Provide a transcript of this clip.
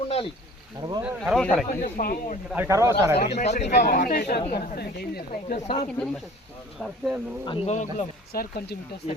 ఉండాలి. కరవు సార్, అది కరవు సార్ అది. సార్, కొంచెం ఇటు.